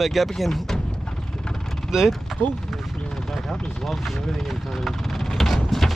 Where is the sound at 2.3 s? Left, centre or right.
Centre.